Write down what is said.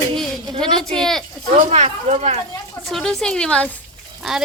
এটা হচ্ছে ছোট চিংড়ি মাছ। আর।